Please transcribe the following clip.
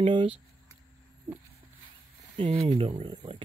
Nose? You don't really like it.